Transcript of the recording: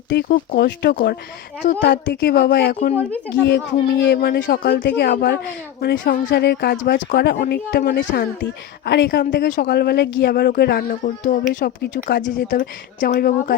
সত্যিই খুব কষ্টকর। তো তার থেকে বাবা এখন গিয়ে ঘুমিয়ে মানে সকাল থেকে আবার মানে সংসারের কাজ বাজ করা অনেকটা মানে শান্তি। আর এখান থেকে সকালবেলায় গিয়ে আবার ওকে রান্না করতে হবে, সব কিছু কাজে যেতে হবে, জামাইবাবু।